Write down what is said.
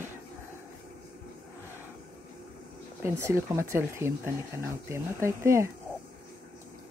Pencil khawm a chel thiem ta ni ka naute maw Taite.